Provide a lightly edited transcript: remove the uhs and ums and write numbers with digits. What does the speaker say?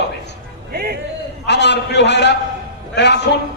হয়েছে। আমার প্রিয় ভাইরা, তাই আসুন।